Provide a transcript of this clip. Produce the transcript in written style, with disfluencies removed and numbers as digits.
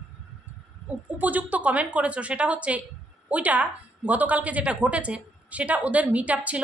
উপযুক্ত কমেন্ট করেছো, সেটা হচ্ছে ওইটা গতকালকে যেটা ঘটেছে সেটা ওদের মিট আপ ছিল।